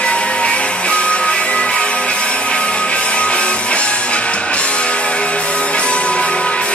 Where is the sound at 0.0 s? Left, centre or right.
Left.